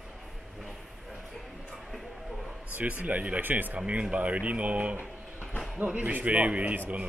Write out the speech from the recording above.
Seriously, like election is coming, but I already know which way it's going to.